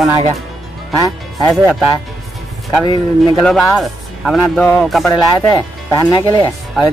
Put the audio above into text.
आ गया है, ऐसे होता है। कभी निकलो बाहर, अपना दो कपड़े लाए थे पहनने के लिए और।